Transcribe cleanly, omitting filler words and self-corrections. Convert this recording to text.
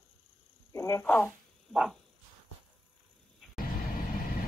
Give me a call. Bye.